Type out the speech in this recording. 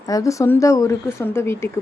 அதாவது சொந்த ஊருக்கு சொந்த வீட்டுக்கு.